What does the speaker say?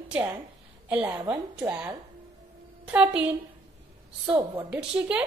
10, 11, 12, 13. So what did she get?